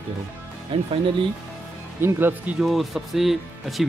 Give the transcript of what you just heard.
हो। And finally in gloves की जो सबसे अच्छी